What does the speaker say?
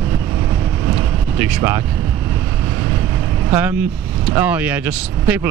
Douchebag. Oh yeah, just people